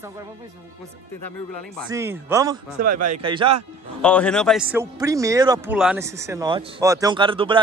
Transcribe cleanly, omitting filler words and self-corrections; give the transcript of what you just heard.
Então agora vamos tentar mergulhar lá embaixo. Sim, vamos? Você vai cair já? Ó, o Renan vai ser o primeiro a pular nesse cenote. Ó, tem um cara do Brasil.